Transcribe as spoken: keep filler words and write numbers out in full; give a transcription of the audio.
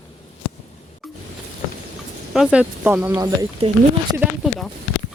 Оце туди нам треба йти. Ми, значить, йдемо туди.